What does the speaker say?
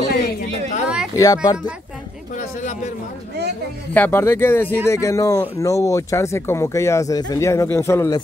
Y aparte que decide que no hubo chance como que ella se defendía, sino que un solo le